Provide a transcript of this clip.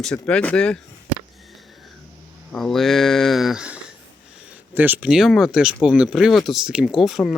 75D. Але теж пневмо, теж повний привод, тут з таким кофром.